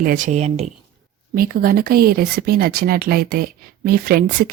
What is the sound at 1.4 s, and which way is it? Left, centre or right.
Speech, right.